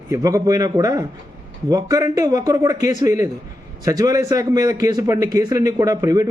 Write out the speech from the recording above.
ఇవ్వకపోయినా కూడా ఒక్కరంటే ఒక్కరు కూడా కేసు వేయలేదు. సచివాలయ శాఖ మీద కేసు పడిన కేసులన్నీ కూడా ప్రైవేట్.